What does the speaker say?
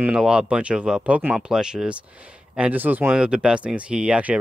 And a lot bunch of Pokemon plushes, and this was one of the best things he actually